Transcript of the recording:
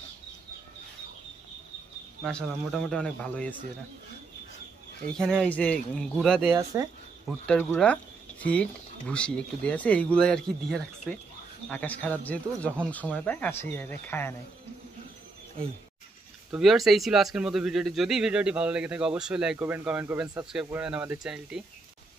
মাশাআল্লাহ মোটামুটি অনেক ভালোই আছে এরা। এইখানে ওই যে গুঁড়া দেয়া আছে, ভুট্টার গুঁড়া, ফিড, ভুসি একটু দেয়া আছে, এইগুলাই আর কি দিয়ে রাখছে। আকাশ খারাপ যেহেতু, যখন সময় পায় আসেই এরা খায় নেয়। এই তো ভিউয়ার্স, এই ছিল আজকের মতো ভিডিওটি। যদি ভিডিওটি ভালো লেগে থাকে অবশ্যই লাইক করবেন, কমেন্ট করবেন, সাবস্ক্রাইব করবেন আমাদের চ্যানেলটি।